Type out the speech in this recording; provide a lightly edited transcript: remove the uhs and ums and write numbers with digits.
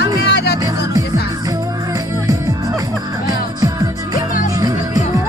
मैं आ जाती हूँ दोनों के साथ।